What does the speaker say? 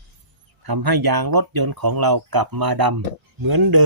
ทำให้ยางรถยนต์ของเรากลับมาดำเหมือนเดิม